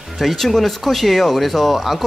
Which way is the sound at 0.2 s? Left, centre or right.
Centre.